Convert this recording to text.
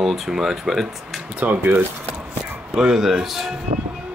A little too much, but it's all good. Look at this.